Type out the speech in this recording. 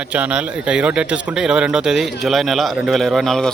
Channel. ఇక ఈరోజు date చూసుకుంటే 22వ తేదీ జూలై నెల 2024.